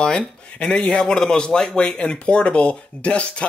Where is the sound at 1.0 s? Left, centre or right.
Centre.